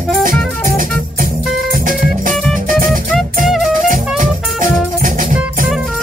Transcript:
(no speech)